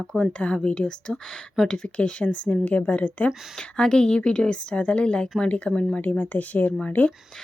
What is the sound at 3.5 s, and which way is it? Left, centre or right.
Speech, centre.